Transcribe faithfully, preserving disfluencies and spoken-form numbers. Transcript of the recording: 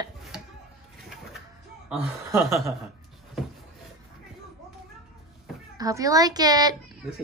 I hope you like it. This